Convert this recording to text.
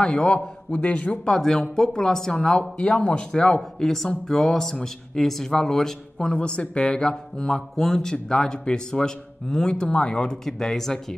Maior, o desvio padrão populacional e amostral, eles são próximos esses valores quando você pega uma quantidade de pessoas muito maior do que 10 aqui.